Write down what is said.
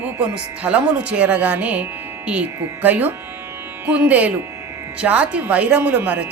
కొను స్థలములు చేరగానే ఈ కుక్కయు కుందేలు జాతి వైరములు మరచి.